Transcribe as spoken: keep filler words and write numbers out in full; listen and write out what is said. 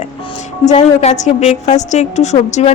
যাই হোক, আজকে ব্রেকফাস্টে একটু সবজি।